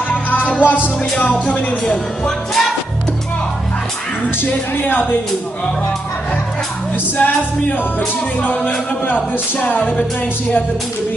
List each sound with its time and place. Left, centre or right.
0.1 s music: left
2.2 s music: centre
4.7 s music: left
7.2 s music: left